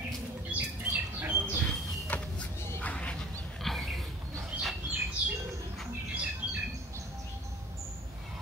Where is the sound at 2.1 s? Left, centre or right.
Centre.